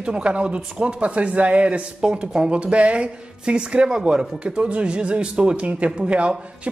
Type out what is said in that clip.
No canal do descontopassagensaereas.com.br. Se inscreva agora, porque todos os dias eu estou aqui em tempo real te